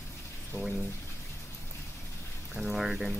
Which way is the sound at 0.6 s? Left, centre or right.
Left.